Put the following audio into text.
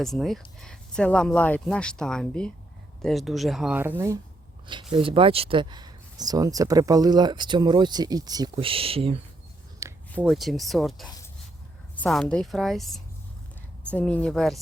Без них. Це Ламлайт на штамбі, теж дуже гарний. І ось бачите, сонце припалило в цьому році і ці кущі. Потім сорт Sunday Fries. Це міні-версія.